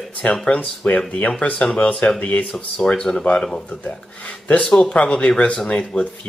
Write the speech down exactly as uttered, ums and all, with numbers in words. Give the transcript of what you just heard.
Temperance, we have the Empress, and we also have the Ace of Swords on the bottom of the deck. This will probably resonate with